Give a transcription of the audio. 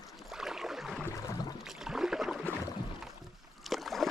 (no speech)